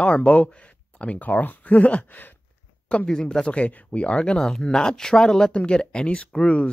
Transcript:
Armbo. I mean, Carl. Confusing, but that's okay. We are gonna not try to let them get any screws.